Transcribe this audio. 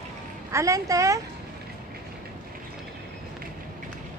Alente?